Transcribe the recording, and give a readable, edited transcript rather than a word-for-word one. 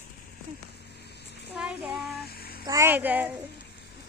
काय ग? काय ग?